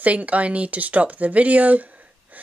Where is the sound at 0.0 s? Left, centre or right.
Right.